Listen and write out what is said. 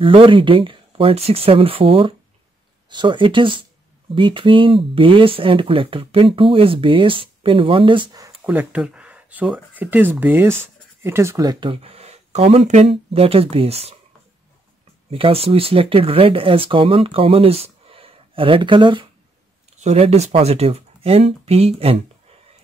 Low reading 0.674. So it is between base and collector. Pin 2 is base, pin 1 is collector. So it is base, it is collector. Common pin, that is base, because we selected red as common. Common is red color, so red is positive, N P N.